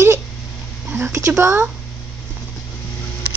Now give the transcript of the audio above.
Get it. Go get your ball.